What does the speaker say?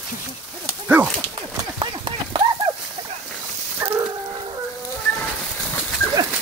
Go.